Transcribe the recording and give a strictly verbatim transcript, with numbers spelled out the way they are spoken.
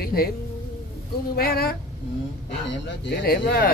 Kỷ niệm của đứa bé đó. Ừ, kỷ niệm đó chị. Kỷ niệm đó.